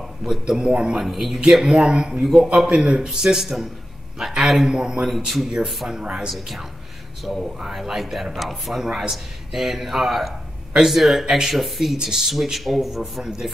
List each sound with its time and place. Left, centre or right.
0.2 s speech: centre
0.6 s a man's voice: right
0.9 s speech: centre
1.5 s a man's voice: centre
4.7 s a man's voice: centre
5.1 s speech: centre
7.3 s speech: centre